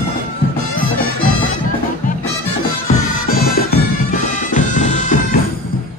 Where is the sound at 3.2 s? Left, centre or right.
Left.